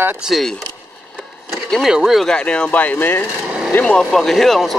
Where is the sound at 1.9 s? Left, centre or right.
Centre.